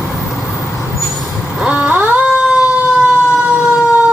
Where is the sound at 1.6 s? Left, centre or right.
Centre.